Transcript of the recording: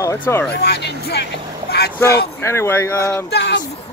It's all right. So anyway,